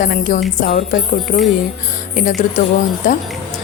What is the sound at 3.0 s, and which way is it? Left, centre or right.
Speech, left.